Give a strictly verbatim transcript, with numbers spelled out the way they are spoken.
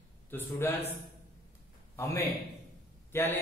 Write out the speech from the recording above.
तो स्टूडेंट्स, हमें क्या लेना?